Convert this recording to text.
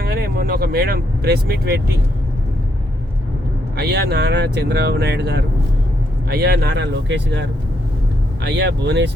కానీ మొన్న ఒక madam press meet పెట్టి, అయ్యా నారా చంద్రబాబు నాయుడు గారు, అయ్యా నారా లోకేష్ గారు, అయ్యా.